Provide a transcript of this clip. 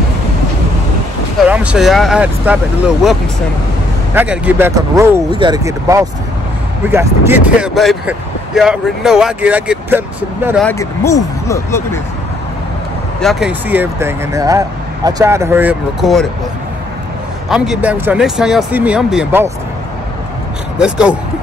I'm going to show you, I had to stop at the little welcome center. I got to get back on the road. We got to get to Boston. We got to get there, baby. You all already know I get the pedal to the metal. I get the moving. Look at this. You all can't see everything in there. I tried to hurry up and record it, but I'm going to get back with you all. Next time you all see me, I'm be in Boston. Let's go.